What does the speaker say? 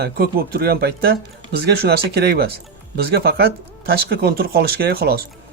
Ko'k bo'lib turgan paytda bizga shu narsa kerak emas. Bizga faqat tashqi kontur qolishi kerak, xolos.